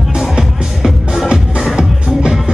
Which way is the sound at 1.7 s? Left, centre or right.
Centre.